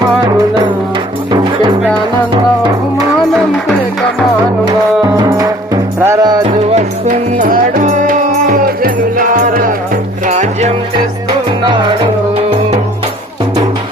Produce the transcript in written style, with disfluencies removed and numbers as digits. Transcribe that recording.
మానునా, పెట్టానన్న అవమానం తేక మానునా. రారాజు వస్తున్నాడు జనులారా, రాజ్యం తెస్తున్నాడు.